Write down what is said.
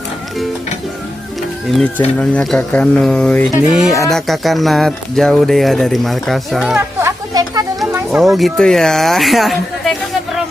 Ini channelnya Kakak Nui. Ini ada Kakak Nat, jauh deh ya dari Makassar. Ini waktu aku TK dulu main. Oh gitu ya. Waktu TK nggak pernah.